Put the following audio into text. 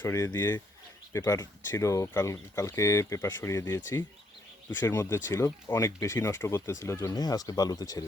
সরিয়ে দিয়ে পেপার ছিল, কালকে পেপার সরিয়ে দিয়েছি, তুষের মধ্যে ছিল, অনেক বেশি নষ্ট করতেছিল জন্যে আজকে বালুতে ছেড়ে।